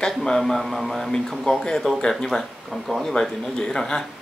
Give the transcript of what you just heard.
Cách mà mình không có cái tô kẹp như vậy, còn có như vậy thì nó dễ rồi ha.